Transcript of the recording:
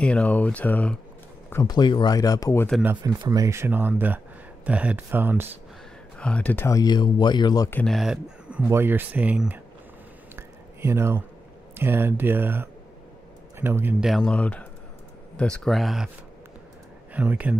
You know, it's a complete write-up with enough information on the headphones to tell you what you're looking at, what you're seeing, you know, and you know, we can download this graph and we can